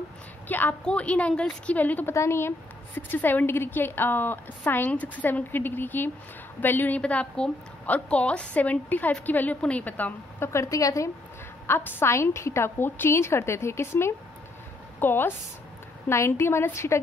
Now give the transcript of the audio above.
कि आपको इन एंगल्स की वैल्यू तो पता नहीं है, 67 डिग्री की साइन 67 की डिग्री की वैल्यू नहीं पता आपको, और कॉस 75 की वैल्यू आपको नहीं पता। तो आप करते क्या थे, आप साइन थीटा को चेंज करते थे किसमें, cos 90 minus theta.